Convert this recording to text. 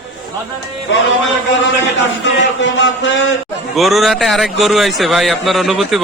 গরুর হাটে আরেক গরু আইছে ভাই, আপনার অনুভূতি?